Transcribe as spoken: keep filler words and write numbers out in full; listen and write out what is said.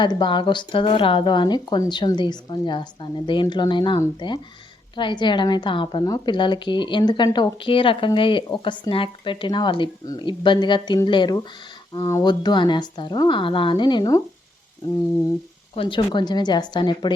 అది బాగా వస్తుందో రాదో అని కొంచెం తీసుకొని చేస్తాను. దేంట్లోనైనా అంతే, ట్రై చేయడం అయితే ఆపను పిల్లలకి. ఎందుకంటే ఒకే రకంగా ఒక స్నాక్ పెట్టినా వాళ్ళు ఇబ్బందిగా తినలేరు, వద్దు అనేస్తారు. అలా అని నేను కొంచెం కొంచెమే చేస్తాను ఎప్పుడు.